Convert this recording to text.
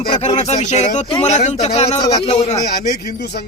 प्रकरणाचा विषय येतो, तुम्हाला तुमच्या कानावर घातला होता. वातावरण आहे. अनेक हिंदू.